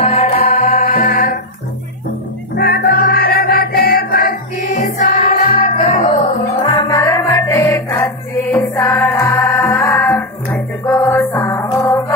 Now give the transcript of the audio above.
तोहर बटे पक्की सड़क हो, हमर बटे कच्ची सड़क। मत गोसा हो।